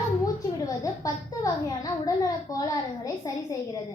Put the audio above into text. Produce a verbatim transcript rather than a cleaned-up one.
மூச்சு விடுவது பத்து வகையான உடல்நலக் கோளாறுகளை சரி செய்கிறது.